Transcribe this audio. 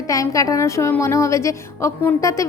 Time কাটানোর সময় মনে হবে যে ও কোনটাতে।